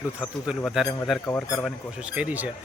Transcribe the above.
થતું હતું એટલું વધારે વધારે કવર કરવાની કોશિશ કરી છે.